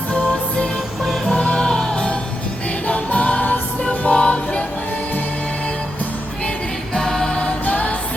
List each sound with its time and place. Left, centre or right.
0.1 s music: left
1.0 s music: centre
1.4 s music: centre
2.8 s music: left
6.9 s choir: centre
7.6 s music: left